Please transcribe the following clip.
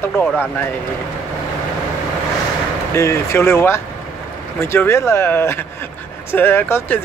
Tốc độ đoạn này đi phiêu lưu quá. Mình chưa biết là sẽ có chuyện.